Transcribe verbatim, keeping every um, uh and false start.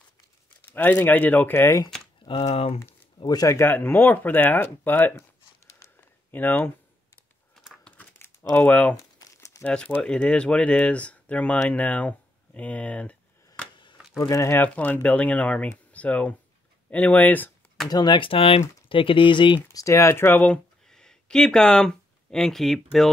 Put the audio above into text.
I think I did okay. Um, I wish I'd gotten more for that, but, you know, oh well. That's what it is, what it is. They're mine now, and we're gonna have fun building an army. So, anyways, until next time, take it easy, stay out of trouble, keep calm, and keep building.